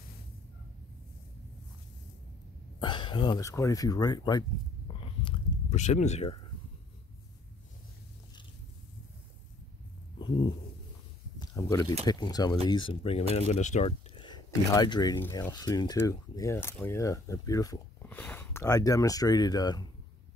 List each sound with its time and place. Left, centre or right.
2.8 s speech: centre
11.3 s speech: centre